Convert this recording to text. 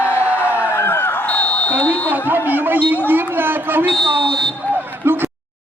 โกวิทบอกถ้าหมีมายิงยิ้มเลยโกวิทบอก ลูก